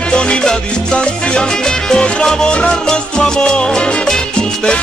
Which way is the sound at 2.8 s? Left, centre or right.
Centre.